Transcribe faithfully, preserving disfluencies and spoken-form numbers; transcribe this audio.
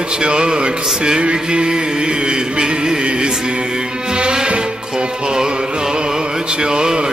Sevgimizi koparacak.